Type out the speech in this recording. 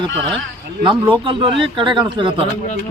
ನಮ್ಮ ಲೋಕಲ್ದವ್ರಿಗೆ ಕಡೆ ಕಾಣಿಸ್ಲಿಕತ್ತಾರ.